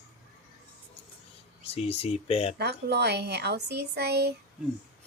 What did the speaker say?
448 หลักร้อยให้เอาสี่ใส่ อืม